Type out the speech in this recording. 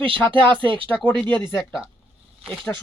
সাথে আছে এক্সট্রা কোটি দিয়ে দিছে একটা এক্সট্রা।